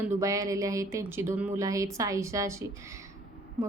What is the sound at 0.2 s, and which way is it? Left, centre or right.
A woman's voice, centre.